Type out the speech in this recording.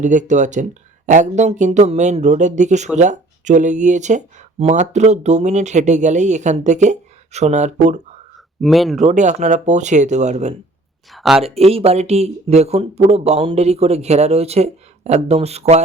দেখতে পাচ্ছেন একদম কিন্তু মেন রোডের দিকে সোজা চলে গিয়েছে। মাত্র 2 মিনিট হেঁটে গেলেই এখান থেকে সোনারপুর মেন রোডে আপনারা পৌঁছে যেতে পারবেন। আর এই বাড়িটি দেখুন পুরো বাউন্ডারি করে ঘেরা রয়েছে, একদম স্কোয়ার।